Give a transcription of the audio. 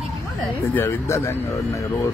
ඉතින් ඇවිද්දා දැන් ඔන්න රෝස්.